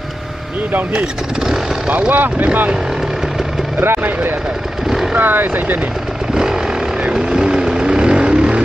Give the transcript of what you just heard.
Ni downhill. Bawah memang run naik balik atas. Try section ni. Tengok.